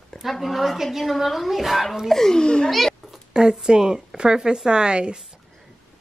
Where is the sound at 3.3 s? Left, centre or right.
Right.